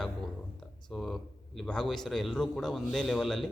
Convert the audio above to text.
ಆಗ್ಬೋದು ಅಂತ. ಸೊ ಇಲ್ಲಿ ಭಾಗವಹಿಸಿರೋ ಎಲ್ಲರೂ ಕೂಡ ಒಂದೇ ಲೆವೆಲಲ್ಲಿ.